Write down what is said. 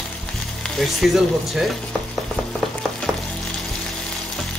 বেশ সিজল হচ্ছে।